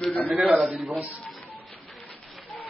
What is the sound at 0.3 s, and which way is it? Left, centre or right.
Speech, centre.